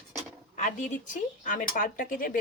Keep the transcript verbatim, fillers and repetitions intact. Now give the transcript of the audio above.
আর দিয়ে দিচ্ছি আমের পাল্পটাকে যে।